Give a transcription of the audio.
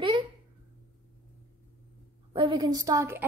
Where we can stock